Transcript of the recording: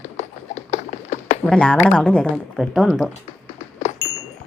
ഇവിടെ ലാവയുടെ സൗണ്ടും കേൾക്കുന്നുണ്ട്. പെട്ടോന്നെന്തോ.